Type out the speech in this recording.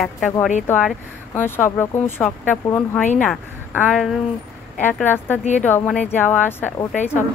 একটা ঘরে তো আর সব রকম শখটা পূরণ হয় না, আর এক রাস্তা দিয়ে মানে যাওয়া আসা ওটাই সব।